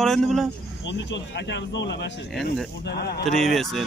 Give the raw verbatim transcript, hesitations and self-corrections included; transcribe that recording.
Endi bular? Endi Tirik вес.